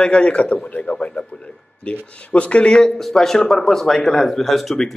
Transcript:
जाएगा, ये खत्म हो जाएगा, वाइंड अप हो जाएगा। क्लियर? उसके लिए special purpose vehicle has to be।